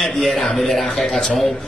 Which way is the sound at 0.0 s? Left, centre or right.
Centre.